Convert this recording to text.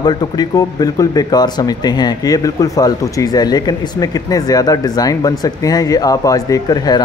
टुकड़ी को बिल्कुल बेकार समझते हैं कि ये बिल्कुल फालतू चीज़ है, लेकिन इसमें कितने ज़्यादा डिज़ाइन बन सकते हैं ये आप आज देखकर हैरान।